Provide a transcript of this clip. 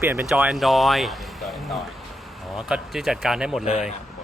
ปลี่ยนเป็นจอ Android เป็นจอ Android อ๋อ ก็ที่จัดการได้หมดเลย